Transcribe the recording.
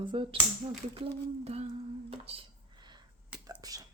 Zaczyna wyglądać. Dobrze.